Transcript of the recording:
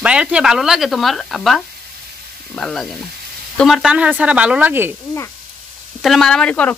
বাইরে থেকে ভালো লাগে তোমার আব্বা? ভালো লাগে না। তোমার তানহার ছাড়া ভালো লাগে? না। তাহলে মারামারি করো।